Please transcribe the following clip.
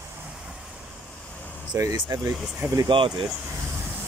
So it's heavily guarded.